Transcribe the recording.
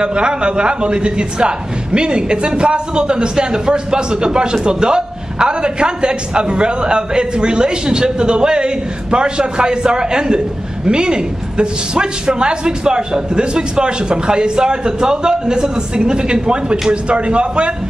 Abraham, Abraham הוליד את Yitzchak. Meaning, it's impossible to understand the first pasuk of Parshat Toldot out of the context of its relationship to the way Parshat Chayei Sarah ended. Meaning, the switch from last week's Parsha to this week's Parsha, from Chayei Sarah to Toldot, and this is a significant point which we're starting off with,